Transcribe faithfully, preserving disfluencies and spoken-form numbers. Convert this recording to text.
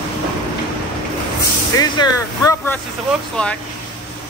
These are grill brushes, it looks like.